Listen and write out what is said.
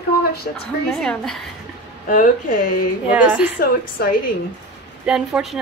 Gosh, that's crazy. Oh, man. Okay. Well, this is so exciting. Unfortunately,